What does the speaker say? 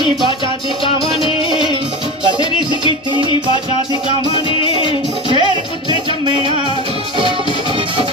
बाजां दी कावां ने, कदे रीस कीती बाजां दी कावां ने, शेर कुत्ते जम्मेआ।